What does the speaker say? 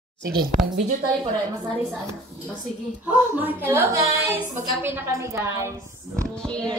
Sige, mag-video tayo para masari sa ano. Oh, sige. Oh my Hello guys! Magkape na kami, guys. Cheers!